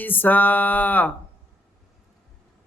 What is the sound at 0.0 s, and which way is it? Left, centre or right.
Music, left.